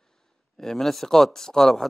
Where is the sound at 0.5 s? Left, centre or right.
Centre.